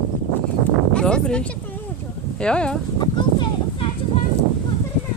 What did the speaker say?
Dobrý. Skočit můžu. Jo. A koukej, ukážu vám.